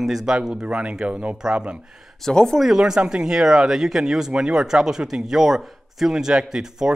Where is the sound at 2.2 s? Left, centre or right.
Centre.